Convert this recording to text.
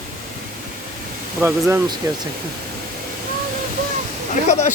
Bura güzelmiş gerçekten. Arkadaş.